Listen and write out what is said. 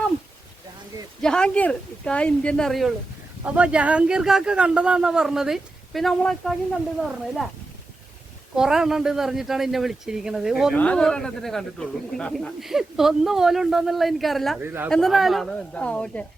ജഹാംഗീർ ഇക്കാ ഇന്ത്യൻ അറിയുള്ളൂ. അപ്പൊ ജഹാംഗീർ കാക്ക കണ്ടതാന്നാ പറഞ്ഞത്. പിന്നെ നമ്മളെക്കാക്കും കണ്ടെന്ന് പറഞ്ഞത് അല്ലേ? കൊറേ എണ്ണം ഉണ്ടെന്ന് അറിഞ്ഞിട്ടാണ് എന്നെ വിളിച്ചിരിക്കണത്. ഒന്ന് കണ്ടിട്ടുള്ളൂ. ഒന്ന് പോലും ഉണ്ടോന്നുള്ള എനിക്കറിയില്ല. എന്നാലും ആ ഓക്കെ.